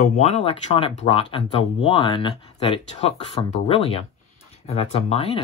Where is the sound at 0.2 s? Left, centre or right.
Left.